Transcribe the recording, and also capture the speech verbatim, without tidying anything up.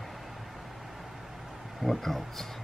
What else?